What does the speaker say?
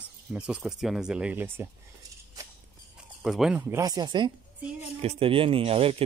En esas cuestiones de la iglesia. Pues bueno, gracias, ¿eh? Sí, de nada. Que esté bien y a ver qué.